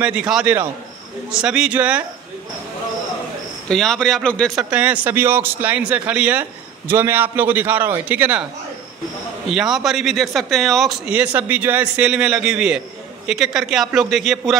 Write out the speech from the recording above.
मैं दिखा दे रहा हूँ सभी जो है। तो यहाँ पर आप लोग देख सकते हैं सभी ऑक्स लाइन से खड़ी है जो मैं आप लोगों को दिखा रहा हूँ, ठीक है ना। यहाँ पर भी देख सकते हैं ऑक्स, ये सब भी जो है सेल में लगी हुई है। एक एक करके आप लोग देखिए पूरा।